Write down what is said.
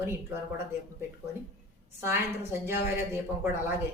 ఇంట్లో కూడా దీపం పెట్టుకొని సాయంత్రం సంధ్యావేళ దీపం కూడా అలాగే.